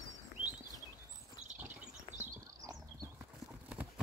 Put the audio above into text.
(no speech)